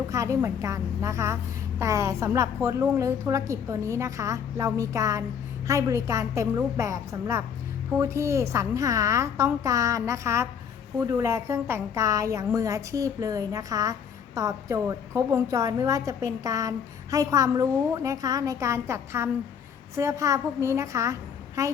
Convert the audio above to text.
ลูกค้าได้เหมือนกันนะคะ แต่สำหรับโค้ชรุ่งหรือธุรกิจตัวนี้นะคะ เรามีการให้บริการเต็มรูปแบบสำหรับผู้ที่สรรหาต้องการนะคะผู้ดูแลเครื่องแต่งกายอย่างมืออาชีพเลยนะคะ ตอบโจทย์ครบวงจรไม่ว่าจะเป็นการให้ความรู้นะคะในการจัดทำเสื้อผ้าพวกนี้นะคะ ให้